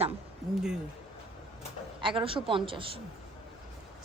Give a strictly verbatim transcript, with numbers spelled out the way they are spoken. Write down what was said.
দাম জি। এগারোশো পঞ্চাশ।